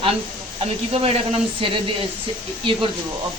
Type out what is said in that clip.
আমি কি করবো, এটা এখন আমি ছেড়ে দিয়ে ইয়ে করে দেবো।